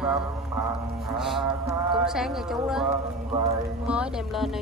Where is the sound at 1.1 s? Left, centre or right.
Centre.